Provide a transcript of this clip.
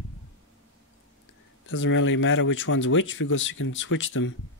Doesn't really matter which one's which because you can switch them.